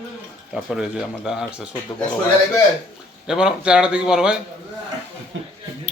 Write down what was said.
তারপরে যে আমাদের আসছে সদ্য বড় ভাই। এবার চেহারাটা দেখি বড় ভাই।